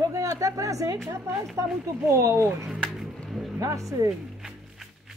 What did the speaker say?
Vou ganhar até presente, rapaz, tá muito boa hoje. Já sei.